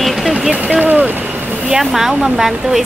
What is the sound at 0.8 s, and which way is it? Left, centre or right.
Speech, right.